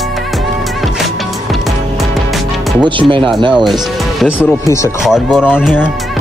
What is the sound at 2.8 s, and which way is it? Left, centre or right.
Speech, centre.